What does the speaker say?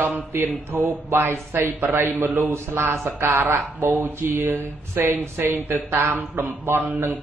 ំទៀនធូបបាយសីបរិយមលូស្លាសការៈបូជាផ្សេងផ្សេងទៅតាមតំបន់និង។